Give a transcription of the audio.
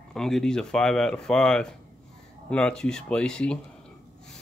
I'm gonna give these a 5 out of 5. They're not too spicy.